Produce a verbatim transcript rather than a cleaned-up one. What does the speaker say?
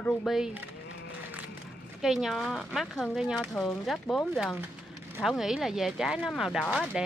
Ruby. Cây nho mắc hơn cây nho thường gấp bốn lần. Thảo nghĩ là về trái nó màu đỏ đẹp.